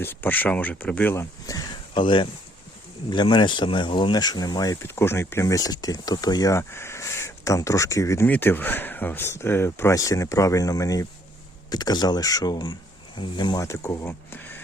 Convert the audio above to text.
Десь парша може прибила. Але для мене саме головне, що немає підкожної плямистості. Тобто я там трошки відмітив, в прайсі неправильно мені підказали, що немає такого.